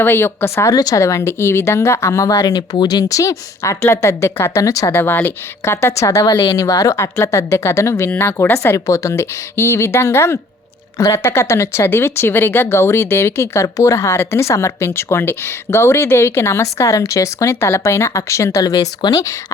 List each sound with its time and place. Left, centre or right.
0.0 s speech: left
0.8 s speech: left
4.6 s speech: left
4.9 s speech: left